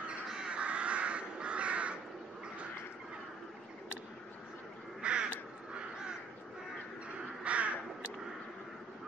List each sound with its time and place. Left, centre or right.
0.5 s crow: right
5.0 s crow: right
7.4 s crow: right